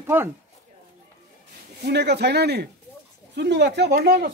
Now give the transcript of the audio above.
Fund सुनेको छैन नि, सुन्नु भएको छ? भन्नु न।